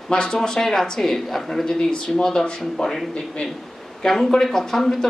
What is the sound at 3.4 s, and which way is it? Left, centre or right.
Speech, left.